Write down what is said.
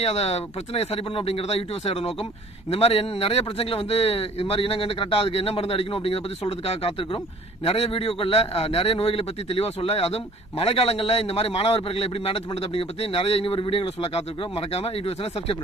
அதை பிரச்சனையை சரி பண்ணணும் அப்படிங்கிறதா யூடியூப் சைடோட நோக்கம். இந்த மாதிரி நிறைய பிரச்சனைகளை வந்து இது மாதிரி இனங்கண்டு கரெக்டாக அதுக்கு என்ன மருந்து அடிக்கணும் அப்படிங்கிறத பற்றி சொல்றதுக்காக காத்திருக்கிறோம். நிறைய வீடியோக்களில் நிறைய நோய்களை பற்றி தெளிவாக சொல்ல, அதுவும் மழை காலங்களில் இந்த மாதிரி மாணவர் பயிர்களை எப்படி மேனேஜ் பண்ணுறது அப்படிங்கிறத பற்றி நிறைய இனி ஒரு வீடியோக்களை சொல்ல காத்திருக்கிறோம். மறக்காம YouTube channel subscribe.